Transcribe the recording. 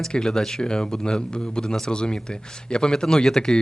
Глядач буде нас розуміти. Я пам'ятаю, ну, є такий.